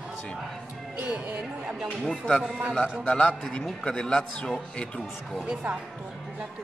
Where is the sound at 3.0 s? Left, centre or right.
Left.